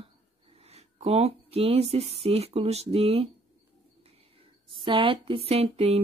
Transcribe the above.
Com 15 círculos de 7 cm.